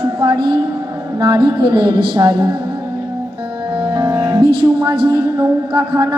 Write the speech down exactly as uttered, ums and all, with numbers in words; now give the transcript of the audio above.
সুপারি নারিকেলের শাড়ি। বিশু মাঝির নৌকাখানা।